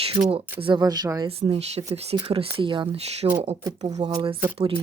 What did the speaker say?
Що заважає знищити всіх росіян, що окупували Запоріжжя?